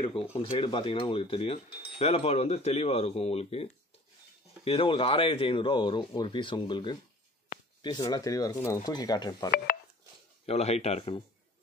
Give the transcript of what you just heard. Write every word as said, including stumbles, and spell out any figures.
இருக்கும். One side பார்த்தீங்கன்னா உங்களுக்கு தெரியும், வேலைப்பாடு வந்து தெளிவாக இருக்கும் உங்களுக்கு. இதில் உங்களுக்கு ஆறாயிரத்தி ஐநூறுரூவா வரும் ஒரு பீஸ். உங்களுக்கு பீஸ் நல்லா தெளிவாக இருக்கும். நான் தூக்கி காட்டுறேன் பாருங்கள் எவ்வளோ ஹைட்டாக இருக்கணும்.